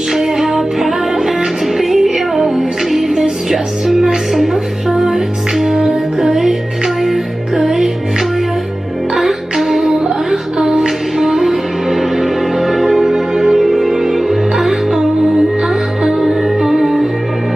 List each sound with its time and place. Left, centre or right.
0.1 s music: centre
7.6 s music: centre
9.1 s music: centre
10.6 s music: right
11.1 s music: centre
16.2 s music: centre